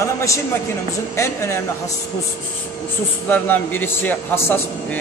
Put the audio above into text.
Nanomachine makinemizin en önemli hususlarından birisi hassas.